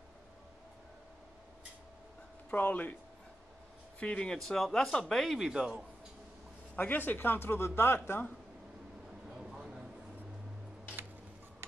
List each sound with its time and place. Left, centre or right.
2.5 s speech: left
4.0 s speech: centre
4.4 s speech: centre
5.5 s a man's voice: centre
6.7 s speech: left
9.3 s a sound: centre